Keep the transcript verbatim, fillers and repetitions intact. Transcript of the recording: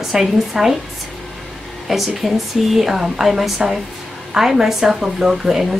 Siding sites. As you can see, um, I myself, I myself a blogger and.